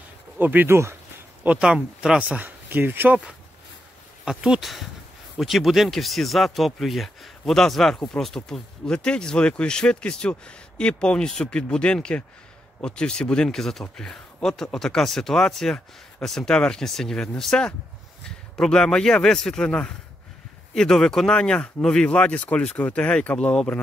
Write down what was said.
Обійду, отам траса Київ-Чоп, а тут оті будинки всі затоплює. Вода зверху просто летить з великою швидкістю і повністю під будинки, оті всі будинки затоплює. От отака ситуація в СМТ Верхнє Синєвидне. Все. Проблема є, висвітлена. І до виконання новій владі Сколівської ОТГ, яка була обрана.